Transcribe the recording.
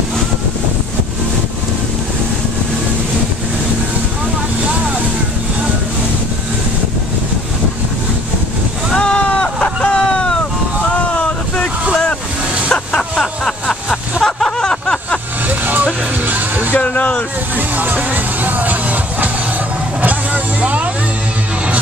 Oh, the big flip! Let's get another.